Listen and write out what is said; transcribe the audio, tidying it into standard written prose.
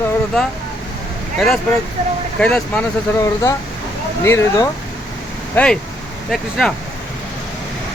ಸರೋವರದ ಕೈಲಾಸ ಮಾನಸ ಸರೋವರದ ನೀರು ಇದು. ಏಯ್ ಏ ಕೃಷ್ಣ.